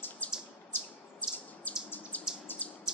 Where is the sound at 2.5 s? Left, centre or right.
Left.